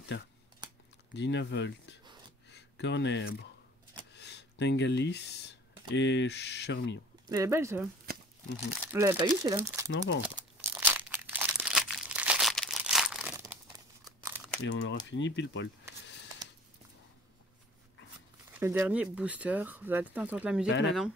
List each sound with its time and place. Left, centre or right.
1.1 s speech: left
4.1 s a sound: left
5.9 s speech: left
7.2 s speech: centre
8.9 s speech: centre
10.2 s crumpling: centre
14.6 s speech: left
18.6 s speech: centre
20.6 s speech: left